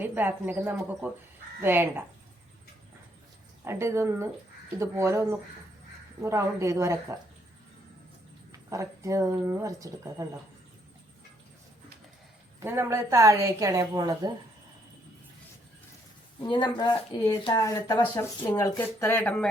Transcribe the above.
Back neck നമുക്ക് വേണ്ട. എന്നിട്ട് ഇതൊന്ന് ഇതുപോലെ ഒന്ന് റൗണ്ട് ചെയ്ത് വരക്കുക. കറക്റ്റ് ഒന്ന് വരച്ചെടുക്കുക. കണ്ടോ? ഇനി നമ്മൾ താഴേക്കാണ് പോണത്. ഇനി നമ്മൾ ഈ താഴത്തെ വശം നിങ്ങൾക്ക് എത്ര ഇടം.